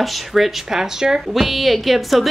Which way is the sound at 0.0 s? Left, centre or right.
Centre.